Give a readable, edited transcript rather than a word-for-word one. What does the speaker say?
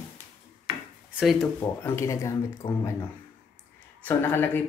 So ito po ang ginagamit kong ano. So nakalagay